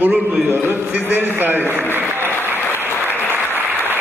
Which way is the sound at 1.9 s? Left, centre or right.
Right.